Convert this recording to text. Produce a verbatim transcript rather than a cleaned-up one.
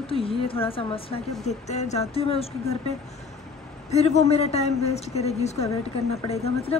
तो ये थोड़ा सा मसला कि अब देखते हैं, जाती हूँ मैं उसके घर पे, फिर वो मेरा टाइम वेस्ट करेगी, उसको वेट करना पड़ेगा। मतलब।